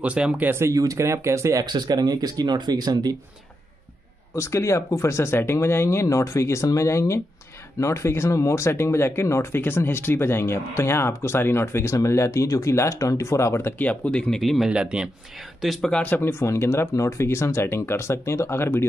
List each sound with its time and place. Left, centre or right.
0.0 s speech: centre
0.5 s speech: right
0.7 s speech: right
1.7 s speech: right
4.4 s speech: left
13.8 s speech: centre
14.4 s speech: centre
14.7 s speech: centre
15.6 s speech: centre
15.9 s speech: left